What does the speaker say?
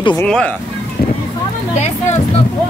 Tudo fumo, é? Desce não, senão.